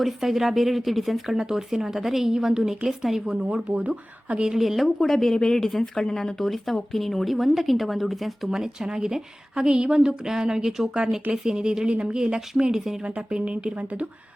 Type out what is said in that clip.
ತೋರಿಸ್ತಾ ಇದ್ದೀರಾ, ಬೇರೆ ರೀತಿ ಡಿಸೈನ್ಸ್ಗಳನ್ನ ತೋರಿಸಿ ಅನ್ನುವಂತಾದರೆ ಈ ಒಂದು ನೆಕ್ಲೆಸ್ನ ನೀವು ನೋಡ್ಬೋದು. ಹಾಗೆ ಇದರಲ್ಲಿ ಎಲ್ಲವೂ ಕೂಡ ಬೇರೆ ಬೇರೆ ಡಿಸೈನ್ಸ್ಗಳನ್ನ ನಾನು ತೋರಿಸ್ತಾ ಹೋಗ್ತೀನಿ ನೋಡಿ. ಒಂದಕ್ಕಿಂತ ಒಂದು ಡಿಸೈನ್ಸ್ ತುಂಬಾ ಚೆನ್ನಾಗಿದೆ. ಹಾಗೆ ಈ ಒಂದು ನಮಗೆ ಚೋಕಾರ್ ನೆಕ್ಲೆಸ್ ಏನಿದೆ, ಇದರಲ್ಲಿ ನಮಗೆ ಲಕ್ಷ್ಮಿಯ ಡಿಸೈನ್ ಇರುವಂಥ ಪೆಂಡೆಂಟ್ ಇರುವಂಥದ್ದು.